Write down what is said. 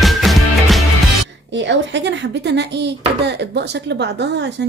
أول حاجة أنا حبيت انقي كده اطباق شكل بعضها عشان.